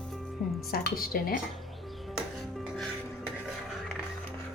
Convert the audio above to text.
ಸಾಕಿಷ್ಟೇ.